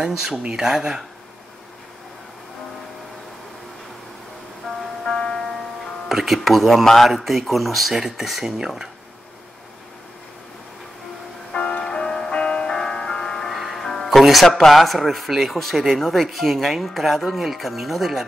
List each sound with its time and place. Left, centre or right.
0.0 s speech: centre
4.6 s music: centre
6.0 s speech: centre
11.5 s music: left
11.9 s music: centre
14.2 s speech: centre